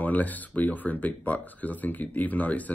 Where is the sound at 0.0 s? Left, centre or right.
Left.